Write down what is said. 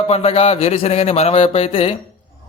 పంటగా వేరుశనగని మన వైపు అయితే.